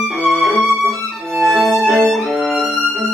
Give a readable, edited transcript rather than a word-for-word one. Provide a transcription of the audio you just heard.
(no speech)